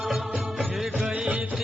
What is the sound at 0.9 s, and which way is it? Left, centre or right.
Music, centre.